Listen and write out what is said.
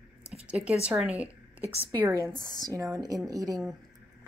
It gives her any experience, you know, in eating.